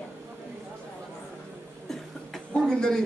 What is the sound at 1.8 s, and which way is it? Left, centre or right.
Cough, centre.